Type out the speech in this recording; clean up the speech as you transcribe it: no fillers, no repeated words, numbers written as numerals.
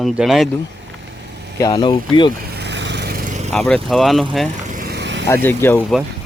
જણાવી દઉં કે આનો ઉપયોગ આપણે થવાનો છે આ જગ્યા ઉપર.